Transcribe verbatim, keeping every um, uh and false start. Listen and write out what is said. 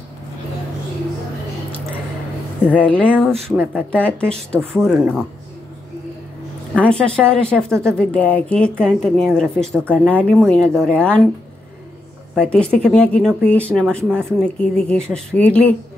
Γαλέος με πατάτες στο φούρνο. Αν σας άρεσε αυτό το βιντεάκι, κάντε μια εγγραφή στο κανάλι μου, είναι δωρεάν. Πατήστε και μια κοινοποίηση να μας μάθουν και οι δικοί σας φίλοι.